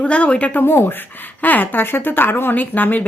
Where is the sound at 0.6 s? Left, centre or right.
Left.